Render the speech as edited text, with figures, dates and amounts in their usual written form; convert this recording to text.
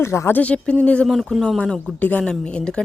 రాజు చెప్పింది నిజం అనుకున్నాం మనం గుడ్డిగా నమ్మి. ఎందుకంటే.